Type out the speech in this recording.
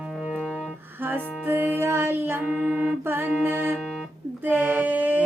हस्त आलंबन दे।